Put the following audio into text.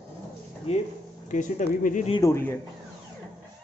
ये कैसेट अभी मेरी रीड हो रही है।